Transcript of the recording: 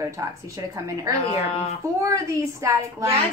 Botox. You should have come in earlier before these static lines.